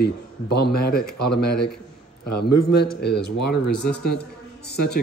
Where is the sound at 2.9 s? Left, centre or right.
Left.